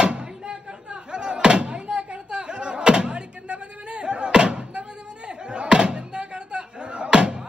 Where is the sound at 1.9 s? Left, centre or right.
Right.